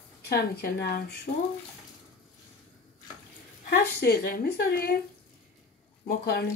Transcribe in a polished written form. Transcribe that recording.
کمی که نرم شد 8 دقیقه می‌ذاریم ماکارونی.